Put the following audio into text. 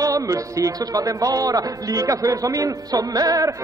Musik så ska den vara lika skön som min som är.